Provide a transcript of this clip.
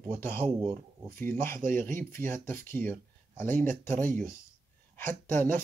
وتهور وفي لحظة يغيب فيها التفكير، علينا التريث حتى.